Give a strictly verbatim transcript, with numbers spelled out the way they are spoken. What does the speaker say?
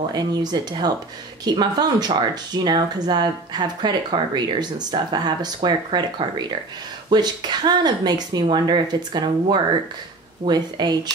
And use it to help keep my phone charged, you know, because I have credit card readers and stuff. I have a Square credit card reader, which kind of makes me wonder if it's gonna work with a